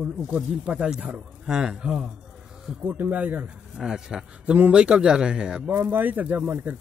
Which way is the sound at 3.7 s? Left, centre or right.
Centre.